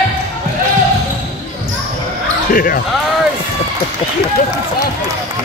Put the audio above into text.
Yeah. Nice.